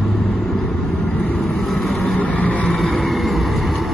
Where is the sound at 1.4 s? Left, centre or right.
Centre.